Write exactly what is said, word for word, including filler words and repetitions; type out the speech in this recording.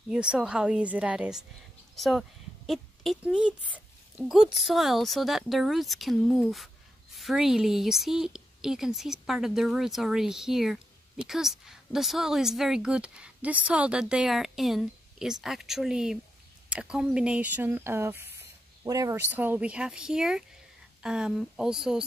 You saw how easy that is. So it, it needs good soil so that the roots can move freely. You see, you can see part of the roots already here because the soil is very good. This soil that they are in is actually a combination of whatever soil we have here, um, also.